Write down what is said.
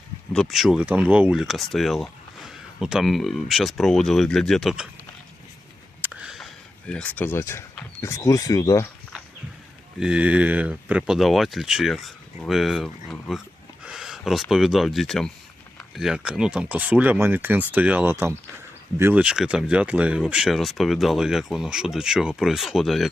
До пчоли, там два уліка стояло. Ну, там зараз проводили для діток, як сказати, екскурсію, да? І преподаватель, чи як, ви розповідав дітям, як, ну, там косуля манекен стояла, там білочки, там дятли, і взагалі розповідали, як воно, що до чого происходит, як.